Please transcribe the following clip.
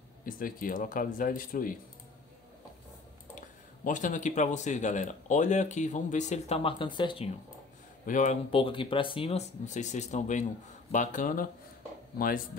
Esse daqui, ó, localizar e destruir. Mostrando aqui pra vocês, galera. Olha aqui, vamos ver se ele tá marcando certinho. Vou jogar um pouco aqui pra cima, não sei se vocês estão vendo bacana, mas